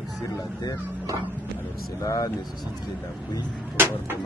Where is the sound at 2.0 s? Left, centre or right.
Left.